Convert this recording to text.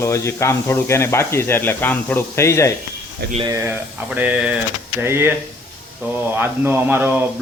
હજી કામ થોડુંક એને બાકી છે, એટલે કામ થોડુંક થઈ જાય એટલે આપણે જઈએ. તો આજનો અમારો.